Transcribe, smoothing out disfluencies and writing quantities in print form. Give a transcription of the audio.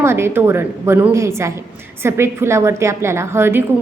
मध्ये तोरण बनवून घ्यायचं आहे. सफेद फुलावरती आपल्याला हळदी कुंकू.